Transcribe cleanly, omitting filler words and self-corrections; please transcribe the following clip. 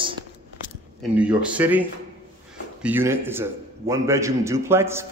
In New York City. The unit is a one-bedroom duplex.